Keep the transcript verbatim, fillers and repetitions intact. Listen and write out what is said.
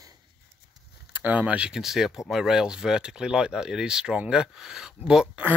Um, as you can see, I put my rails vertically like that. It is stronger, but